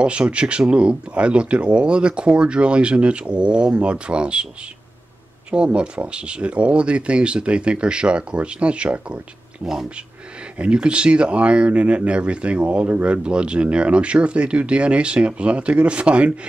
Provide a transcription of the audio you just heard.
Also, Chicxulub, I looked at all of the core drillings, and it's all mud fossils. It's all mud fossils. All of the things that they think are shot quartz, not shot quartz, lungs. And you can see the iron in it and everything, all the red blood's in there. And I'm sure if they do DNA samples on it, they're going to find